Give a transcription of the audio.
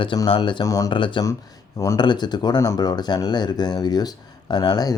லட்சம், 4 லட்சம், 1.5 லட்சம், 1.5 லட்சத்துக்கு கூட நம்மளோட சேனலில் இருக்குதுங்க வீடியோஸ். அதனால் இது.